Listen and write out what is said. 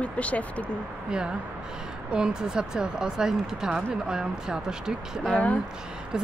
Beschäftigen. Ja, und das habt ihr auch ausreichend getan in eurem Theaterstück. Ja. Das